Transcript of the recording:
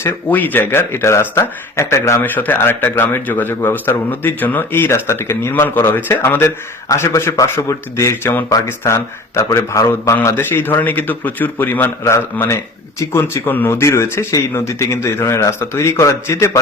ওই জায়গার এটা রাস্তা। একটা গ্রামের সাথে আরেকটা গ্রামের যোগাযোগ ব্যবস্থার উন্নতির জন্য এই রাস্তাটিকে নির্মাণ করা হয়েছে। আমাদের আশেপাশে পার্শ্ববর্তী দেশ যেমন পাকিস্তান, তারপরে ভারত, বাংলাদেশ, এই ধরনের কিন্তু প্রচুর পরিমাণ মানে চিকন চিকন নদী রয়েছে। সেই নদীতে কিন্তু এই ধরনের রাস্তা তৈরি করা যেতে পারে।